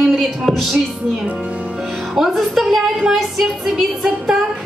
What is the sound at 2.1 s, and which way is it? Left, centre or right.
A woman's voice, centre.